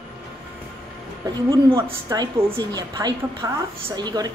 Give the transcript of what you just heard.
But you wouldn't want staples in your paper path, so you got to